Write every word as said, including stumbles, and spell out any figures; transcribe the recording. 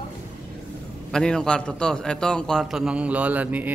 Kaninong kwarto to? Ito ang kwarto ng lola ni.